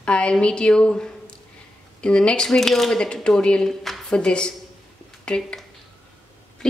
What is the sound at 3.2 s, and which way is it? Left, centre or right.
A woman's voice, left.